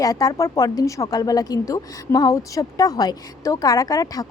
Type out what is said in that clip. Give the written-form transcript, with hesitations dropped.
আর তারপর পরদিন সকালবেলা কিন্তু মহা উৎসবটা হয়। তো কারা কারা ঠাকুর